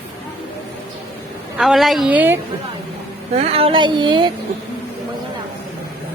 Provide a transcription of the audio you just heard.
เอาอะไรอีก ฮะ เอาอะไรอีก